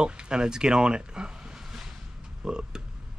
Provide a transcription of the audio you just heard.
And let's get on it. Up.